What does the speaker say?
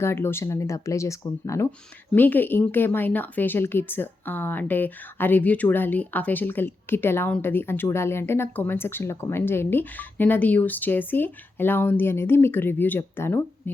Gourd lotion అనేది apply చేసుకుంటున్నాను. మీకు ఇంకేమైనా ఫేషియల్ కిట్స్ అంటే ఆ రివ్యూ చూడాలి, ఆ ఫేషియల్ కిట్ ఎలా ఉంటుంది అని చూడాలి అంటే నాకు కామెంట్ సెక్షన్లో కామెంట్ చేయండి. నేను అది యూస్ చేసి ఎలా ఉంది అనేది మీకు రివ్యూ చెప్తాను.